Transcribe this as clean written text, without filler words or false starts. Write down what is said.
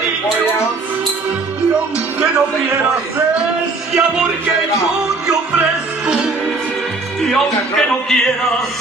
Y aunque no quieras este amor que yo te ofrezco, y aunque no quieras.